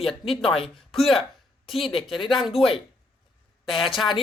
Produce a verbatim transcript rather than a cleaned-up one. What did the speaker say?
บียดนิดหน่อย เพื่อที่เด็กจะได้นั่งด้วย แต่ชานิ